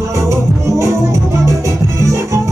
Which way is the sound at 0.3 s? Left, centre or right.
Right.